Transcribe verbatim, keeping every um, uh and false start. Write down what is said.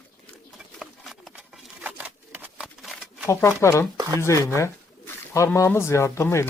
Toprakların yüzeyine parmağımız yardımıyla.